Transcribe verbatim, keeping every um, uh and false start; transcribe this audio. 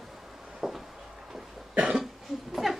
Miten